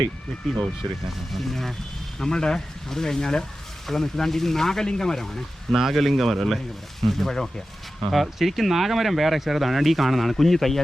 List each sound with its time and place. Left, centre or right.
1.3 s speech: centre
2.1 s speech: centre
5.7 s speech: centre